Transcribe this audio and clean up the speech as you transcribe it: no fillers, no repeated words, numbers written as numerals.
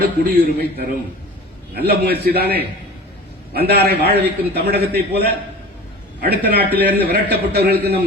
குடியுரிமை தரும். நல்ல முயற்சி தானே. வந்தாரை வாழ வைக்கும் தமிழகத்தை போல அடுத்த நாட்டிலிருந்து விரட்டப்பட்டவர்களுக்கு நம்